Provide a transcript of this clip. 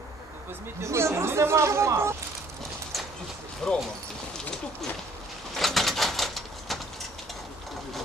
Возьмите. Ну нема бумаг. Громом.